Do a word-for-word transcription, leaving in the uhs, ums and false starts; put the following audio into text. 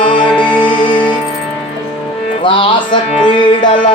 రాసక్రీడల.